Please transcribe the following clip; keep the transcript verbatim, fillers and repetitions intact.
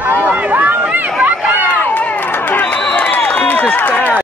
Jesus God.